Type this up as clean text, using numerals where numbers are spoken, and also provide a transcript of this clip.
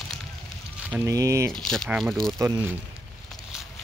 วันนี้จะพามาดูต้น